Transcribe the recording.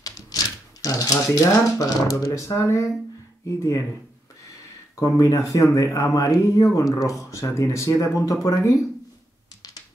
Ahora va a tirar para ver lo que le sale y tiene combinación de amarillo con rojo. O sea, tiene 7 puntos por aquí.